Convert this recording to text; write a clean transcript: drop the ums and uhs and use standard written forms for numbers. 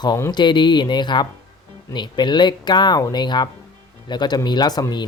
ของเจดีย์นะครับ นี่เป็นเลข 9 นะครับ แล้วก็จะมีรัศมี